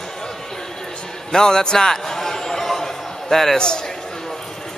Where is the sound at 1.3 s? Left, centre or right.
Left.